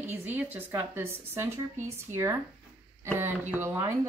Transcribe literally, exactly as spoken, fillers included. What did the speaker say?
Easy, it's just got this center piece here, and you align